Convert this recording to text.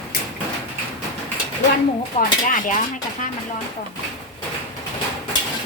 รวนหมูก่อนจ้า เดี๋ยวให้กระทะมันร้อนก่อน